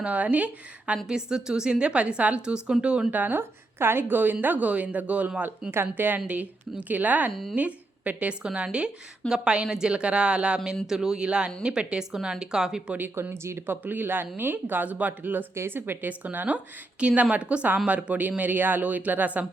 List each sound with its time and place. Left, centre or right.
0.0 s speech: right
1.0 s a woman's voice: centre
3.1 s speech: right
3.8 s speech: right
5.9 s speech: right
6.1 s a woman's voice: right; by 12.8 s centre
13.3 s speech: right
13.8 s speech: right
15.5 s speech: right
17.0 s speech: right